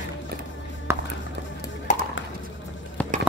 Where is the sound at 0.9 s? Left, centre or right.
Centre.